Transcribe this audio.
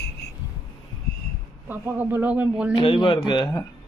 पापा का ब्लॉग में बोलने कई बार गए हैं।